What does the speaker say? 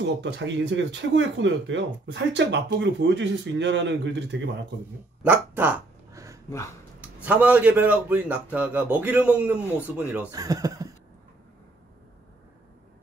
수가 없다. 자기 인생에서 최고의 코너였대요. 살짝 맛보기로 보여주실 수 있냐라는 글들이 되게 많았거든요. 낙타. 사막의 배라고 불린 낙타가 먹이를 먹는 모습은 이렇습니다.